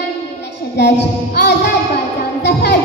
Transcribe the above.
Birləşəcək. Azərbaycan zəfər.